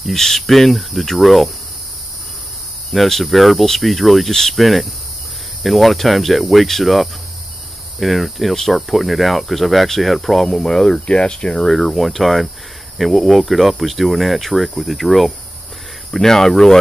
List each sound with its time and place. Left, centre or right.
0.1 s speech: centre
2.9 s speech: centre
4.3 s speech: centre
4.6 s speech: centre
11.1 s speech: left
11.6 s speech: centre
16.1 s speech: centre